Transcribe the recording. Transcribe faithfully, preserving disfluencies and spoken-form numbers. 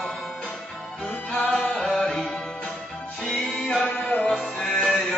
二人幸せよ。